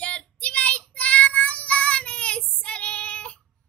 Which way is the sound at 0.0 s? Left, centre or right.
Centre.